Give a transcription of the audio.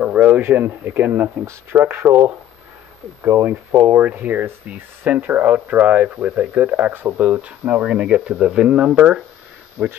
Corrosion, again, nothing structural. Going forward, here's the center outdrive with a good axle boot. Now we're going to get to the VIN number, which